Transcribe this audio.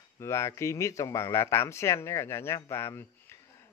Và khi mít dòng bảng là 8 cm nhé cả nhà nhé. Và.